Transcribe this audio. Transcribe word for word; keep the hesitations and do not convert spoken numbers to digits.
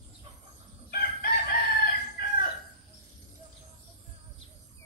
(no speech)